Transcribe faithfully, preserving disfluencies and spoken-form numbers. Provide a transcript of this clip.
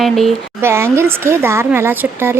అండి. బ్యాంగిల్స్కి దారం ఎలా చుట్టాలి?